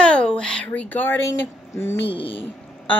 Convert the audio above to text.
So, regarding me,